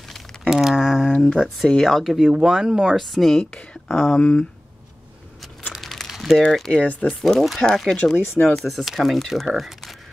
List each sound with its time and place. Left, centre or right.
0.4 s a sound: centre
1.1 s a sound: centre
1.7 s speech: centre
2.2 s speech: centre
3.0 s speech: centre
3.7 s a sound: centre
4.2 s speech: left
5.8 s crumpling: centre
6.8 s speech: left
7.1 s speech: centre
7.9 s speech: centre
8.5 s speech: centre